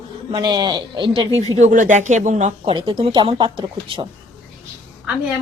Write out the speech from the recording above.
মানে ইন্টারভিউ ভিডিওগুলো দেখে এবং নক করে, তো তুমি কেমন পাত্র খুঁজছো? আমি।